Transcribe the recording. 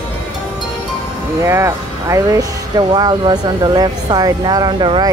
Yeah, I wish the wild was on the left side, not on the right.